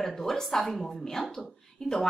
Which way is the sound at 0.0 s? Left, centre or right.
Centre.